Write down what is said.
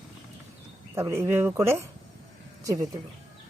তারপরে এইভাবে করে চেপে দেবো।